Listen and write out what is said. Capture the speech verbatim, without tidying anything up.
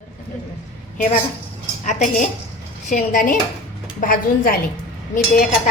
हे बघा, आता हे शेंगदाणे भाजून झाले. मी ते एका.